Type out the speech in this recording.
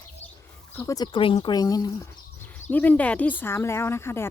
เขาก็จะเกรงเกรงนิดนึง นี่เป็นแดดที่สามแล้วนะคะ แดด